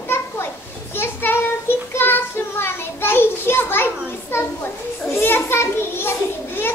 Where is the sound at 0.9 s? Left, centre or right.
Left.